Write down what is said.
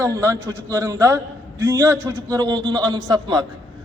Alınan çocukların da dünya çocukları olduğunu anımsatmak.